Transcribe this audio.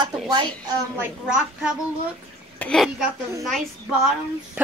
Got the white, like rock pebble look. And then you got the nice bottoms.